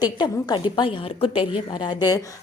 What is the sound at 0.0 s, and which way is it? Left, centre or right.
Speech, left.